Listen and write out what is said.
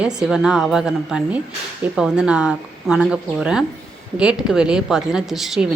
சிவனாக ஆவாகனம் பண்ணி இப்போ வந்து நான் வணங்க போகிறேன். கேட்டுக்கு வெளியே பார்த்தீங்கன்னா திருஷ்டி.